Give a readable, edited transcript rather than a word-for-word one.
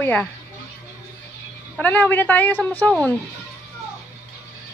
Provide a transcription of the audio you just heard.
Kuya. Tara na, uwi na tayo sa Muson.